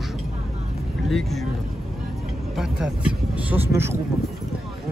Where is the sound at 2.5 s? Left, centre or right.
Centre.